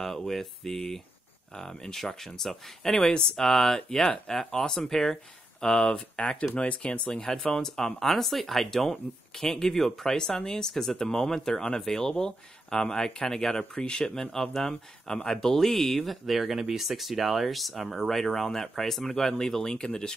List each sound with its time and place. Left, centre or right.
0.0 s speech: centre
3.1 s speech: left
3.4 s speech: centre; by 7.0 s left
7.1 s speech: left
7.7 s speech: centre
13.7 s speech: left
14.1 s speech: centre
16.3 s speech: centre
18.1 s speech: centre